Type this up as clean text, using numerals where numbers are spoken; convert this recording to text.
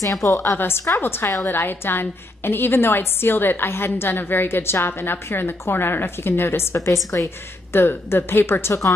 Example of a Scrabble tile that I had done, and even though I'd sealed it, I hadn't done a very good job. And up here in the corner, I don't know if you can notice, but basically the paper took on.